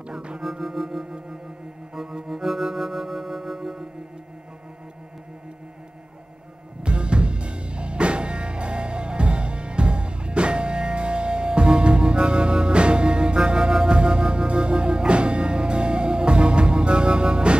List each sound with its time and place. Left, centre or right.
0.4 s music: centre
2.2 s music: centre
6.8 s music: right